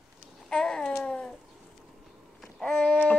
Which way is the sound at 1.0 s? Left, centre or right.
Centre.